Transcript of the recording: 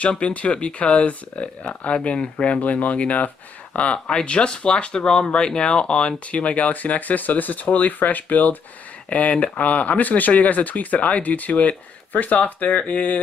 Jump into it because I've been rambling long enough. I just flashed the ROM right now onto my Galaxy Nexus, so this is totally fresh build, and I'm just going to show you guys the tweaks that I do to it. First off, there